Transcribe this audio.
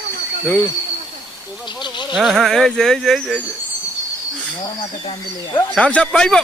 হ্যাঁ হ্যাঁ, এই যে এই যে এই যে এই যে শামসাব পাইব।